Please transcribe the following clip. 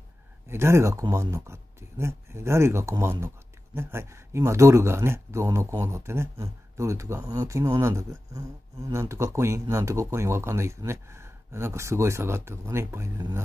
誰が困んのかっていうね。誰が困んのかっていうね。はい。今、ドルがね、どうのこうのってね。うん、ドルとか、昨日なんだっけ、なんとかコイン、なんとかコインわかんないけどね。なんかすごい下がったとかね、いっぱい。